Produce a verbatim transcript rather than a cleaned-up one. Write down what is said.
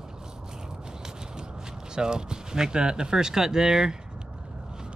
So make the, the first cut there.